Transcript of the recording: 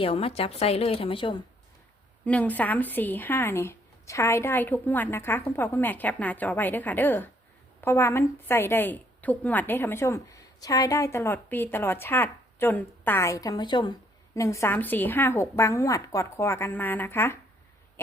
ยวมาจับใส่เลยท่านผู้ชม1345เนี่ยใช้ได้ทุกงวดนะคะ คุณพ่อคุณแม่แคปหน้าจอไว้เด้อค่ะเด้อ เพราะว่ามันใส่ได้ทุกงวดได้ท่านผู้ชม ใช้ได้ตลอดปีตลอดชาติจนตายท่านผู้ชม13 4 5 6บางงวดกอดคอกันมานะคะ